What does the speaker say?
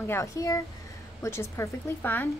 Out here, which is perfectly fine.